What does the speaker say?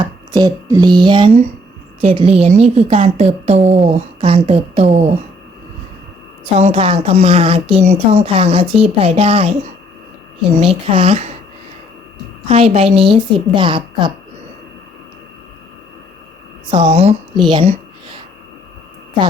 7เหรียญ7เหรียญนี่คือการเติบโต การเติบโต ช่องทางทำมาหากินช่องทางอาชีพรายได้ เห็นไหมคะ ไพ่ใบนี้10ดาบกับ2เหรียญ จาก